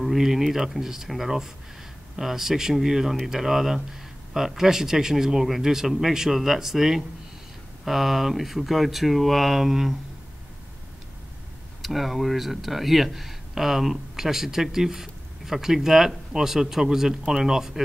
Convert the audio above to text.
Really need, I can just turn that off. Section view, I don't need that either. But clash detection is what we're going to do, so make sure that's there. If we go to where is it? Here, Clash Detective. If I click that, also toggles it on and off.